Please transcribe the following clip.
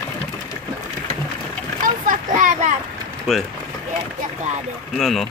Hoe fa klaar dat? Pe? Ya, klaar de. No, no.